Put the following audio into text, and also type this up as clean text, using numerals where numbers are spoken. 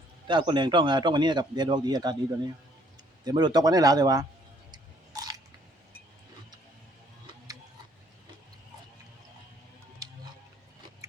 ถ้าคนแรงต้องวันนี้ครับแดดออกดีอากาศดีตอนนี้ แต่ไม่รู้ตกวันไหนแล้วแต่ว่า